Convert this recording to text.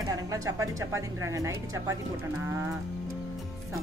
Chapati சப்பாத்தின்றாங்க. Night chapati போட்டோன்னா.